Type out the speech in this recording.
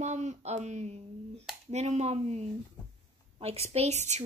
Minimum like space to